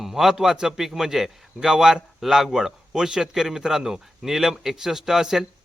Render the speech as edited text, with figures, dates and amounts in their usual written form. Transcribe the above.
महत्त्वाचं पीक म्हणजे गवार लागवड. हो शेतकरी मित्रांनो, नीलम 61 असेल.